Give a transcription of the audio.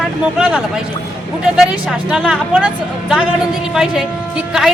मोकळा झाला पाहिजे. कुठेतरी शासनाला आपणच जाग आणून दिली पाहिजे की काय.